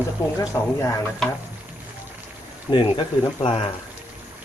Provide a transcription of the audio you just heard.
จะปรุงแค่2อย่างนะครับ 1ก็คือน้ำปลา